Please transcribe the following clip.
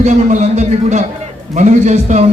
మిమ్మల్ని అందరినీ కూడా మనవి చేస్తా.